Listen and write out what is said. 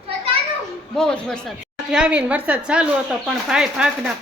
બહુ જ વરસાદ. આવીને વરસાદ ચાલુ હતો, પણ ભાઈ ભાગના.